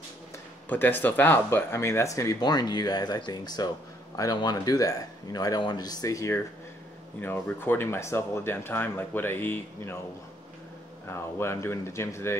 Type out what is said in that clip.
Put that stuff out, but I mean, that's gonna be boring to you guys, I think. So I don't want to do that. You know, I don't want to just sit here, you know, recording myself all the damn time, like what I eat, you know, what I'm doing in the gym today.